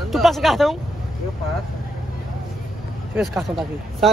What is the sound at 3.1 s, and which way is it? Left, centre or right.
Speech, centre.